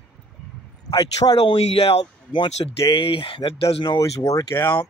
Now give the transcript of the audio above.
I try to only eat out once a day. That doesn't always work out.